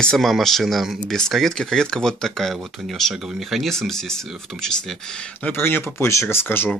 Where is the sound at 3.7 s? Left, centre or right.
Centre.